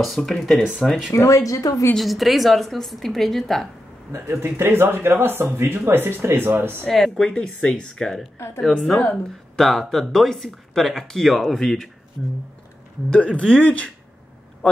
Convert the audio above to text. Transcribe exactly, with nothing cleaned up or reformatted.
Super interessante, cara. E não edita o vídeo de três horas que você tem pra editar. Eu tenho três horas de gravação, o vídeo não vai ser de três horas. É. cinquenta e seis, cara. Ah, tá Eu não... Tá, tá dois, cinco... Pera aí, aqui, ó, o vídeo. D- vídeo.